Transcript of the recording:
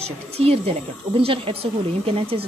كثير delicate وبنجرح بسهولة، يمكن.